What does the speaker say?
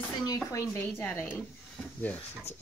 The new queen bee, Daddy. Yes, it's.